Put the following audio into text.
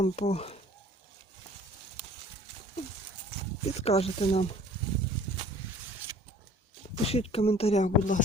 Підскажете нам. Пишіть в коментарях, будь ласка.